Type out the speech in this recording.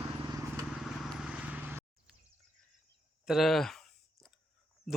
तर.